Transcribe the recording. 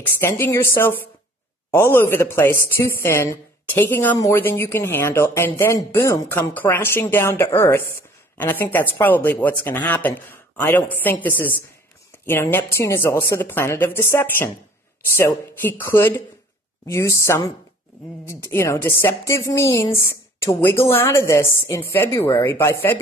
Extending yourself all over the place, too thin, taking on more than you can handle, and then boom, come crashing down to earth. And I think that's probably what's going to happen. I don't think this is, you know, Neptune is also the planet of deception. So he could use some, you know, deceptive means to wiggle out of this in February, by February.